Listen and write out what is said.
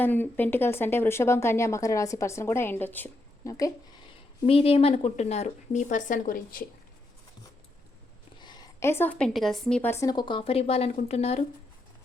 Pentacles అంటే వృషభం, కన్యా, మకర రాశి పర్సన్ కూడా ఉండొచ్చు. ఓకే, మీరేమనుకుంటున్నారు మీ పర్సన్ గురించి? Ace of pentacles, మీ పర్సన్కు ఒక ఆఫర్ ఇవ్వాలనుకుంటున్నారు.